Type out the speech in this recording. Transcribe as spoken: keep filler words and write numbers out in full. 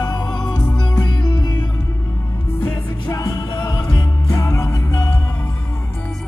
The real you. There's a kind of love that God only knows.